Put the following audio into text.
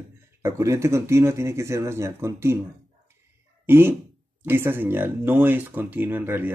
La corriente continua tiene que ser una señal continua. Y esta señal no es continua en realidad.